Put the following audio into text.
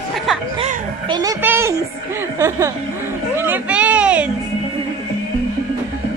Philippines! Philippines!